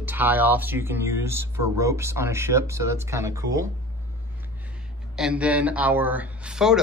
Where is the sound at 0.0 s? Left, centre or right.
Centre.